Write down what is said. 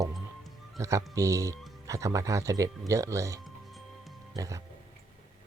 งฆ์นะครับ มีพระธรรมธาตุเสด็จเยอะเลย นะครับ